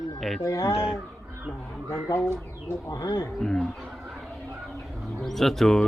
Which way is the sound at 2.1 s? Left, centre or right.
Left.